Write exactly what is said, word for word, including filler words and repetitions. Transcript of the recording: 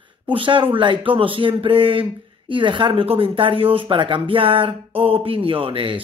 Pulsar un like como siempre y dejarme comentarios para cambiar opiniones.